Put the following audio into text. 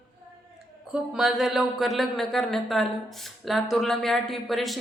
खूप माझं लवकर लग्न करण्यात आलं. लातूरला मी आठवीपर्यंत.